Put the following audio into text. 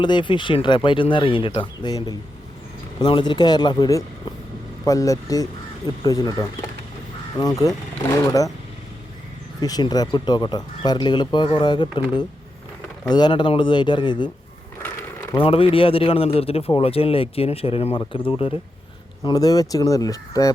ഇതേ ഫിഷിംഗ് ട്രാപ്പായിട്ടൊന്ന് ഇറങ്ങിയിട്ട് കേട്ടോ. ഇതേ ഉണ്ടല്ലേ. അപ്പോൾ നമ്മളിത്തിരി കേരള ഫീഡ് പല്ലറ്റ് ഇട്ട് വെച്ചിട്ടുണ്ട് കേട്ടോ. അപ്പോൾ നമുക്ക് ഇനി ഇവിടെ ഫിഷിംഗ് ട്രാപ്പ് ഇട്ട് നോക്കട്ടോ. പരലുകളിപ്പോൾ കുറേ കിട്ടുന്നുണ്ട്. അത് കാരണമായിട്ട് നമ്മളിതായിട്ട് ഇറങ്ങിയത്. അപ്പോൾ നമ്മുടെ വീഡിയോ ആദ്യമായിട്ട് കാണുന്നുണ്ട്, തീർച്ചയായിട്ടും ഫോളോ ചെയ്യാനും ലൈക്ക് ചെയ്യാനും ഷെയർ ചെയ്യാനും മറക്കരുത് കൂട്ടുകാർ. നമ്മളിത് വെച്ചിരിക്കണതല്ലേ.